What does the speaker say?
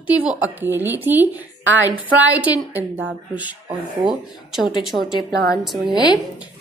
थी, वो अकेली थी। And frightened in the bush, और वो छोटे छोटे प्लांट्स में।